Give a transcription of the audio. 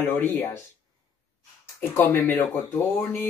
Calorías. E come melocotoni.